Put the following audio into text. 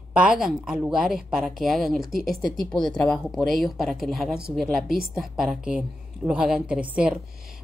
Pagan a lugares para que hagan este tipo de trabajo por ellos, para que les hagan subir las vistas, para que los hagan crecer.